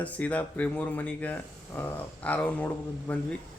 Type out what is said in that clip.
ಸೀದಾ ಪ್ರೇಮೂರ್ ಮನೆಗೆ ಆರವ್ ನೋಡ್ಬೇಕಂತ ಬಂದ್ವಿ.